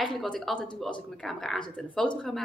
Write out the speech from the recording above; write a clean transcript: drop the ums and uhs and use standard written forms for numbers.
Eigenlijk wat ik altijd doe als ik mijn camera aanzet en een foto ga maken.